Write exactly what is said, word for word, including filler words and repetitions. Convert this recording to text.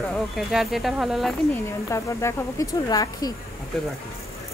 ওকে, যার যেটা ভালো লাগে নিয়ে নেবেন। তারপর দেখাবো কিছু রাখি, হাতের রাখি।